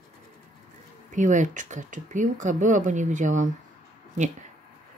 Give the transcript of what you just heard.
Piłeczka. Czy piłka była, bo nie widziałam. Nie.